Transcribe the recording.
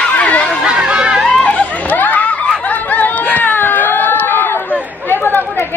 Buat aku deh.